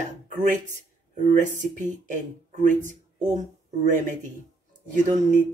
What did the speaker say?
Great recipe and great home remedy. You don't need.